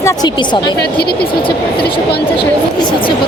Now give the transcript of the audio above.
না three piece হবে? আপনার থ্রি পিস হচ্ছে 3550 আর টু পিস হচ্ছে।